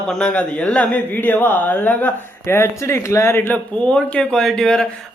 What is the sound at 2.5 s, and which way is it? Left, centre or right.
Speech, left.